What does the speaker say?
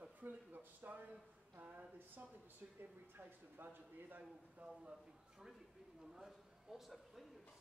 Acrylic, we've got stone. There's something to suit every taste and budget there. They'll be terrific bidding on those. Also, plenty of